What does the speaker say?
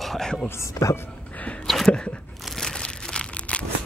Pile of stuff.